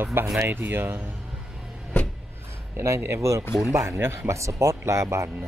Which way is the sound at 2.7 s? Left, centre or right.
Right.